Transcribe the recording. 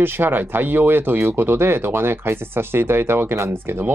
支払い対応へということで動画ね、解説させていただいたわけなんですけども、